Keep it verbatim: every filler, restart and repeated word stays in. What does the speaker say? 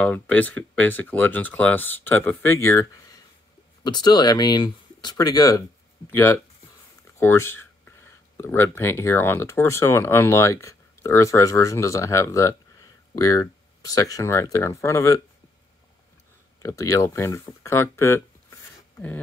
Uh, basic, basic Legends class type of figure. But still, I mean, it's pretty good. You got, of course, the red paint here on the torso, and unlike the Earthrise version, doesn't have that weird section right there in front of it. Got the yellow painted for the cockpit.